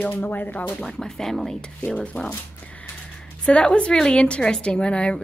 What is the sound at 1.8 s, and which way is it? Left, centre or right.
Speech, left.